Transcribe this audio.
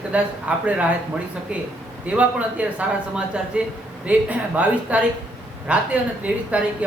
કદાચ આપણે રાહત મળી શકે તેવા પણ અત્યારે સારા સમાચાર છે. 22 તારીખ રાતે અને 23 તારીખે.